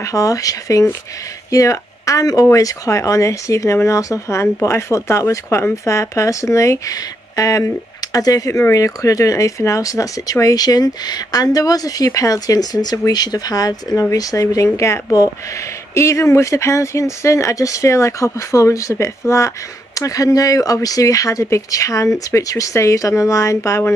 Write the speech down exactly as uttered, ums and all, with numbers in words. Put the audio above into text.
Harsh. I think, you know, I'm always quite honest, even though I'm an Arsenal fan, but I thought that was quite unfair personally. Um, I don't think Merino could have done anything else in that situation. And there was a few penalty incidents that we should have had, and obviously we didn't get, but even with the penalty incident, I just feel like our performance was a bit flat. Like, I know obviously we had a big chance which was saved on the line by one